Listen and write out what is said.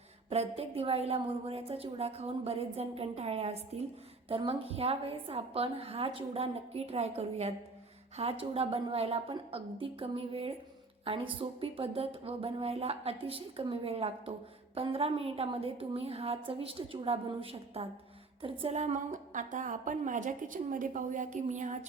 प्रत्येक दिवाळीला मुरमुऱ्याचा चिवडा खाऊन बरेच जण कंटाळले असतील, तर मग ह्या वेळेस आपण हा चिवडा नक्की ट्राय करूयात. हा चिवडा बनवायला पण अगदी कमी वेळ आणि सोपी पद्धत व बनवायला अतिशय कमी वेळ लागतो. 15 मिनिटामध्ये तुम्ही हा चविष्ट चिवडा बनवू शकतात. तर चला मग आता आपण माझ्या किचनमध्ये पाहूया की मी हा